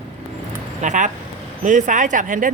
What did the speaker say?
นะครับ มือซ้ายจับ handle.